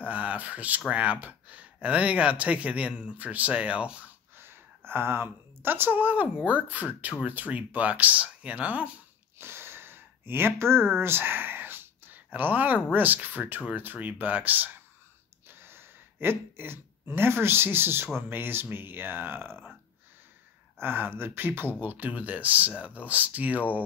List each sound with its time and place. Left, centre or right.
0.0 s speech: right
4.4 s a woman's voice: right
9.4 s a sound: right
12.9 s speech: right
15.6 s speech: right
20.8 s speech: right
21.7 s speech: right